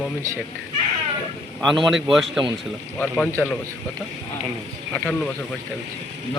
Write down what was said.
মমিন শেখ। আনুমানিক বয়স কেমন ছিল? আর 55 বছর। কত? 58 বছর বয়স থাকছে।